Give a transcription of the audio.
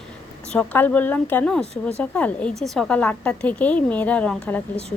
সকাল বললাম কেন, শুভ সকাল। এই যে সকাল 8টা থেকেই মেয়েরা রং খেলাখেলি শুরু।